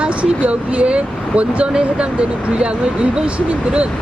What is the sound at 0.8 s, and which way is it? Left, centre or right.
Speech, right.